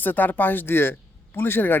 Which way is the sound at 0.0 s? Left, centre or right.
Left.